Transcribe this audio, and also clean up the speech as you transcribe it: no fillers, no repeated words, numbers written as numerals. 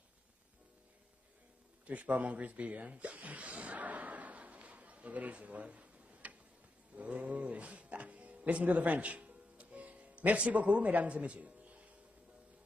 Touche pas à mon Grisby, hein? Take it easy, boy. Oh. Listen to the French. Merci beaucoup, mesdames et messieurs.